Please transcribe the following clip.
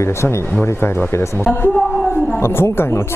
列車に乗り換えるわけです。今回の